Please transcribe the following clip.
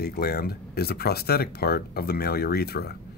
Gland is the prostatic part of the male urethra.